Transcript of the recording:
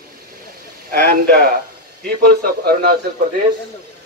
And peoples of Arunachal Pradesh.